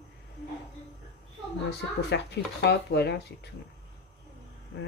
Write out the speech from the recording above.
C'est pour faire plus propre, voilà, c'est tout. Voilà.